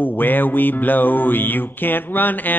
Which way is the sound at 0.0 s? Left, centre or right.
Left.